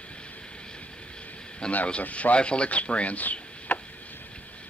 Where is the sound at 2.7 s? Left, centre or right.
Left.